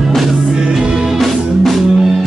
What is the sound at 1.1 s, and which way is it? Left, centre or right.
Music, centre.